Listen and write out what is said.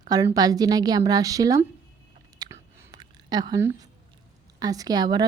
কারণ 5 দিন আগে আমরা আসছিলাম, এখন আজকে আবার।